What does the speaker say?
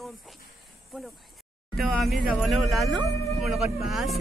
ব'লক। তো আমি যাবলৈ ওলালো, মোৰ লগত বা আছে।